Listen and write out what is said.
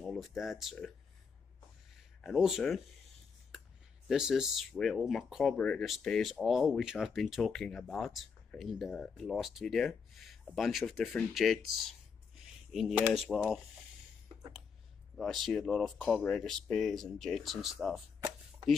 All of that. So, and also this is where all my carburettor spares are, which I've been talking about in the last video. A bunch of different jets in here as well. I see a lot of carburetor spares and jets and stuff. These